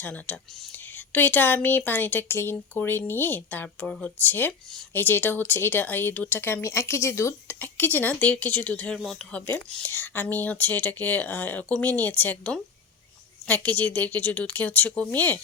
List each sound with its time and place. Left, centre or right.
0.0 s a woman's voice: left
7.6 s a woman's voice: left